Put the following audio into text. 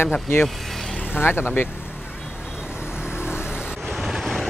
Em thật nhiều. Thân ái chào tạm biệt.